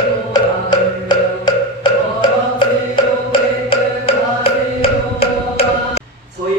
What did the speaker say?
저희.